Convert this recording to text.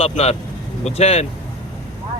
আপনার, বুঝছেন?